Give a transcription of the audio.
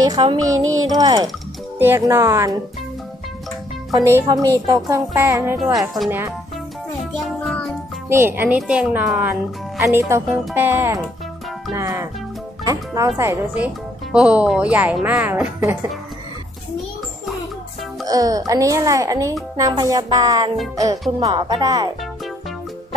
เขามีนี่ด้วย เตียงนอน คนนี้เขามีโต๊ะเครื่องแป้งให้ด้วยคนเนี้ย ไหนเตียงนอน นี่ อันนี้เตียงนอน อันนี้โต๊ะเครื่องแป้งนะอ่ะลองใส่ดูสิ โอ้โห ใหญ่มากเลย นี่ เออ อันนี้อะไร อันนี้นางพยาบาล เออ คุณหมอก็ได้